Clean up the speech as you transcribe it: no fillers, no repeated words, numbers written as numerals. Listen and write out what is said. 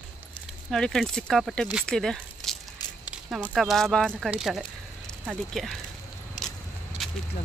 ನೋಡಿ ಫ್ರೆಂಡ್ಸ್, ಸಿಕ್ಕಾಪಟ್ಟೆ ಬಿಸಿಲಿದೆ. ನಮ್ಮ ಅಕ್ಕ ಬಾ ಬಾ ಅಂತ ಕರೀತಾಳೆ, ಅದಕ್ಕೆ.